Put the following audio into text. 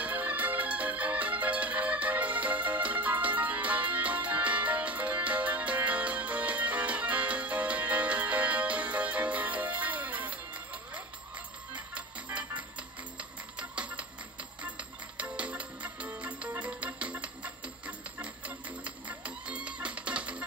(no speech)